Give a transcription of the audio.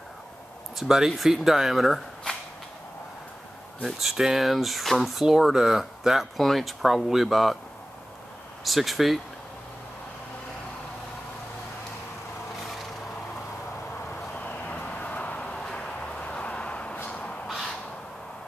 It's about 8 feet in diameter. It stands from floor to that point, it's probably about 6 feet.